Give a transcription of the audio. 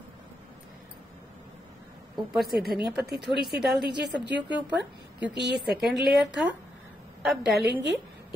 ऊपर से धनिया पत्ती थोड़ी सी डाल दीजिए सब्जियों के ऊपर, क्योंकि ये सेकेंड लेयर था। अब डालेंगे।